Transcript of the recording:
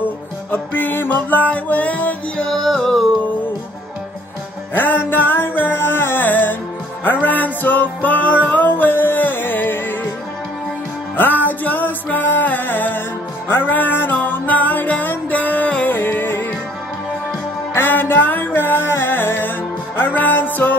A beam of light with you. And I ran so far away. I just ran, I ran all night and day. And I ran so